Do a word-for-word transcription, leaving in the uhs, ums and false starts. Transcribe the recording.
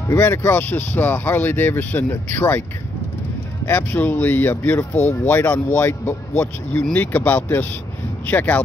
We ran across this uh, Harley Davidson trike. Absolutely uh, beautiful, white on white, but what's unique about this, check out.